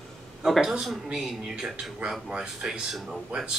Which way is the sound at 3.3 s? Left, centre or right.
Right.